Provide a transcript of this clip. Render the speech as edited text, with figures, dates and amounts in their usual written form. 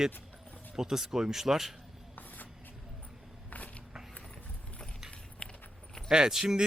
Potası koymuşlar. Evet, şimdi